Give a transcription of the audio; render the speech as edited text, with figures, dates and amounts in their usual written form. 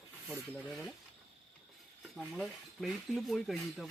കൊടുക്കില്ല. അതേപോലെ നമ്മൾ പ്ലേറ്റിൽ പോയി കഴിഞ്ഞിട്ട്.